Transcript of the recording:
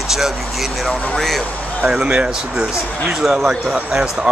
Up, you getting it on the real. Hey, let me ask you this. Usually I like to ask the